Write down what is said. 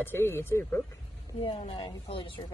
Too, you too, Brooke. Yeah, I know. He probably just.